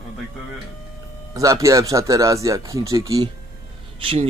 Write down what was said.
No tak to wie. Zapieprza teraz jak Chińczyki. Silnik.